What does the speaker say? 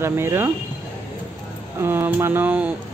మీరు మనం.